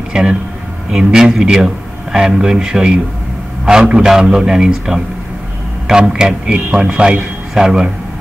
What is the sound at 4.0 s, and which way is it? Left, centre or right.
A man's voice, centre.